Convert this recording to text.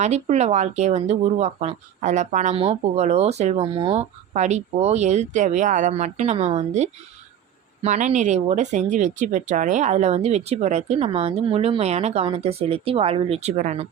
மதிப்புள்ள வாழ்க்கையை வந்து உருவாக்கணும். அதில் பணமோ புகழோ செல்வமோ படிப்போ எது தேவையோ அதை மட்டும் நம்ம வந்து மனநிறைவோடு செஞ்சு வெற்றி பெற்றாலே அதில் வந்து வெற்றி பெறக்கு நம்ம வந்து முழுமையான கவனத்தை செலுத்தி வாழ்வில் வெற்றி பெறணும்.